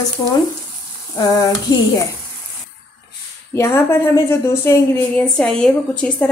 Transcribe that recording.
Spoon घी है। यहाँ पर हमें जो दूसरे इंग्रेडिएंट्स चाहिए वो कुछ इस तरह।